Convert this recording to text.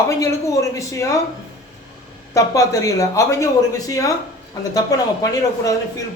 அவங்களுக்கு ஒரு விஷயம் தப்பாக தெரியல, அவங்க ஒரு விஷயம் அந்த தப்பை நம்ம பண்ணிடக்கூடாதுன்னு ஃபீல்.